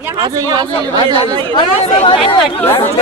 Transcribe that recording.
यहाँ से।